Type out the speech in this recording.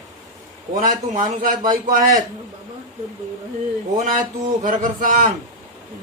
कोण आहे तू? माणूस आहेत, बायको आहेत? बाबा, दोन आहे. कोण आहे तू? खरं खरं सांग.